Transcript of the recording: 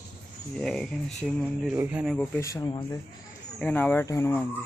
যে এখানে শিব মন্দির, ওইখানে গোপেশ্বর মহাদেব, এখানে আবার একটা হনুমানজি।